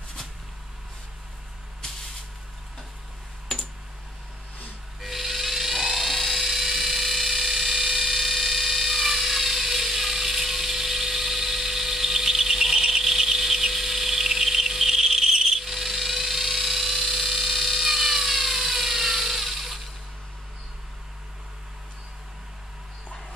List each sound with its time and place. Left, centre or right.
5.0 s dental drill: centre